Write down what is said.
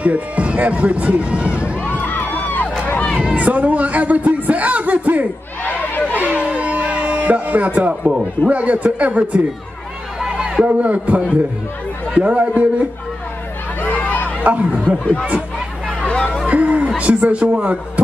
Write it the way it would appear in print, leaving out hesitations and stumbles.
Get everything. So no want everything, say everything. That me I talk about. We are get to everything. We work on them. You alright, baby? Alright. She said she want.